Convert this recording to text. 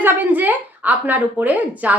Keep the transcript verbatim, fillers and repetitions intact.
যাবেন যে আপনার উপরে।